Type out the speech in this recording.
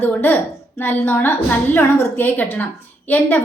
അതുകൊണ്ട് നല്ലോണം നല്ലോണം വൃത്തിയായി കെട്ടണം. എന്റെ.